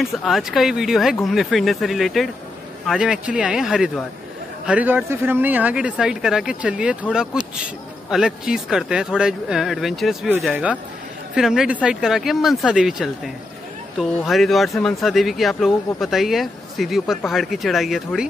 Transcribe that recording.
आज का ये वीडियो है घूमने फिरने से रिलेटेड। आज हम एक्चुअली आए हैं हरिद्वार। हरिद्वार से फिर हमने यहाँ के डिसाइड करा कि चलिए थोड़ा कुछ अलग चीज़ करते हैं, थोड़ा एडवेंचरस भी हो जाएगा। फिर हमने डिसाइड करा कि मनसा देवी चलते हैं। तो हरिद्वार से मनसा देवी की आप लोगों को पता ही है, सीधी ऊपर पहाड़ की चढ़ाई है थोड़ी।